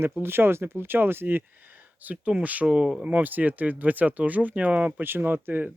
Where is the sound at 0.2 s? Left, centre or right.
Right.